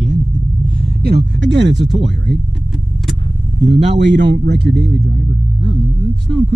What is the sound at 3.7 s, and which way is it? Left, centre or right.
Speech, right.